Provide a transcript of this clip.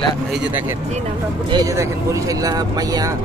এই যে দেখেন, এই যে দেখেন বরিশাইলা মাইয়া।